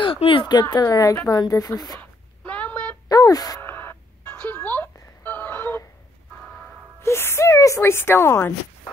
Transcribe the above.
Let me just get to the next one. This is... No. He's seriously still on.